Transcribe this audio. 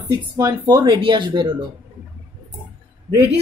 6.4 radius বেরোলো। Radius.